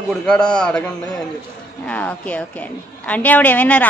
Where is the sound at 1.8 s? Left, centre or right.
Centre.